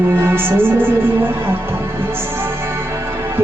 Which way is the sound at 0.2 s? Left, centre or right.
Right.